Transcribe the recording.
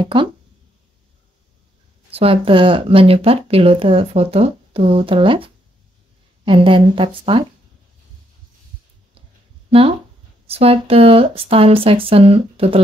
Icon. Swipe the menu bar below the photo to the left and then tap Style. Now, swipe the style section to the